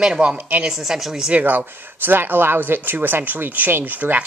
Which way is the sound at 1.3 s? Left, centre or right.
Right.